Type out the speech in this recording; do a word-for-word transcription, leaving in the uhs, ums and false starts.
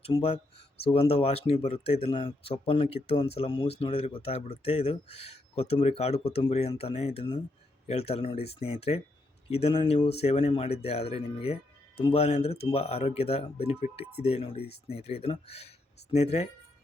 ತುಂಬ ಸುಗಂಧ ವಾಸನೆ ಬರುತ್ತೆ. ಇದನ್ನು ಸೊಪ್ಪನ್ನು ಕಿತ್ತು ಒಂದು ಸಲ ಮೂಸಿ ನೋಡಿದರೆ ಗೊತ್ತಾಗ್ಬಿಡುತ್ತೆ, ಇದು ಕೊತ್ತಂಬರಿ, ಕಾಡು ಕೊತ್ತಂಬರಿ ಅಂತಲೇ ಇದನ್ನು ಹೇಳ್ತಾರೆ ನೋಡಿ ಸ್ನೇಹಿತರೆ. ಇದನ್ನು ನೀವು ಸೇವನೆ ಮಾಡಿದ್ದೇ ಆದರೆ ನಿಮಗೆ ತುಂಬಾ ಅಂದರೆ ತುಂಬ ಆರೋಗ್ಯದ ಬೆನಿಫಿಟ್ ಇದೆ ನೋಡಿ ಸ್ನೇಹಿತರೆ. ಇದನ್ನು ಸ್ನೇಹಿತರೆ.